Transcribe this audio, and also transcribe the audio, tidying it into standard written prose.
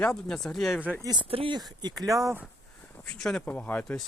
Яблуня взагалі я її вже і стриг, і кляв, нічого не допомагає. Тобто